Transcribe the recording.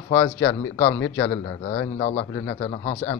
Faiz gəlmir, qalmır, gəlirlər də. İndi Allah bilir nə tər, hansı.